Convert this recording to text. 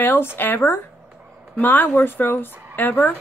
Fails ever. My worst fails ever.